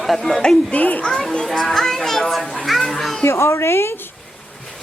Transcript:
Tatlo. Ay, hindi. Yung orange?